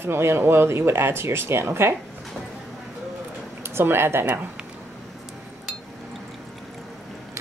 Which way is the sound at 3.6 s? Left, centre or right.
Right.